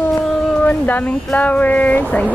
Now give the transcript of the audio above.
Daming flowers. Ayan.